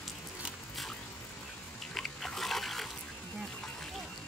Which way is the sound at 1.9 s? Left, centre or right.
Centre.